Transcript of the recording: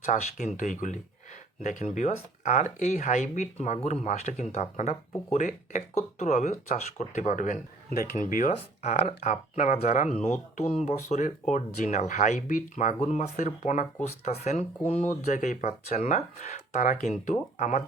চাষ কিন্তু এইগুলি। দেখেন ভিউয়ার্স, আর এই হাইব্রিড মাগুর মাছটা কিন্তু আপনারা পুকুরে একত্রভাবে চাষ করতে পারবেন। দেখেন ভিউয়ার্স, আর আপনারা যারা নতুন বছরের অরিজিনাল হাইব্রিড মাগুর মাছের পোনা খুঁজতেছেন, কোনো জায়গায় পাচ্ছেন না, তারা কিন্তু আমাদের।